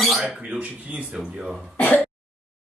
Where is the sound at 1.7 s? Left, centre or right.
Left.